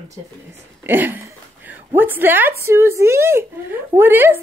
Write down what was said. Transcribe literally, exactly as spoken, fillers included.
Tiffany's. What's that, Susie? What is